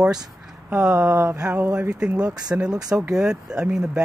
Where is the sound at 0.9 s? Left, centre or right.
Right.